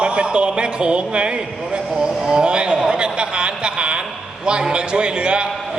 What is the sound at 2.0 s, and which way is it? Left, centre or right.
A man's voice, right.